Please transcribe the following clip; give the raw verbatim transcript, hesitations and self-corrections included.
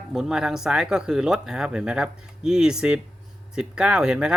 หมุนมาทางซ้ายก็คือลดนะครับเห็นไหมครับยี่สิบ สิบเก้า เห็นไหมครับ